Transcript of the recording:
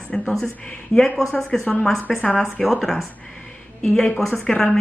Entonces, y hay cosas que son más pesadas que otras. Y hay cosas que realmente